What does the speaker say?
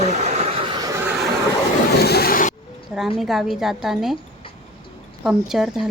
तर आम्ही गावी जाताना पंक्चर झालं.